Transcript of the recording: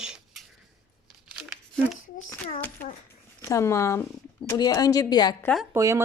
Tamam. Buraya önce bir dakika. Boyama.